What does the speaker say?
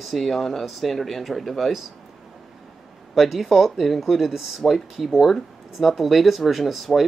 See on a standard Android device. By default, they've included the Swype keyboard. It's not the latest version of Swype,